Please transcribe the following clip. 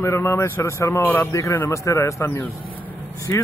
मेरा नाम है शरद शर्मा और आप देख रहे हैं नमस्ते राजस्थान न्यूज।